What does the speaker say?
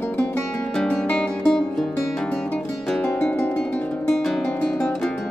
(no speech)